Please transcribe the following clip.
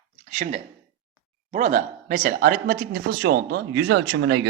Şimdi burada mesela aritmetik nüfus yoğunluğu yüz ölçümüne göre.